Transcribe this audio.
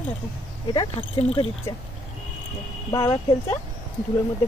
দেখো এটা খাচ্ছে, মুখে দিচ্ছে, বারবার ফেলছে ধুলোর মধ্যে।